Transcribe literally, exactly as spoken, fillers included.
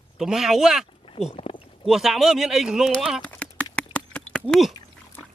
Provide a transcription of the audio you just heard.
ទៅមកអាអូគួសាមើលមានអីក្នុងនោះអាអូ។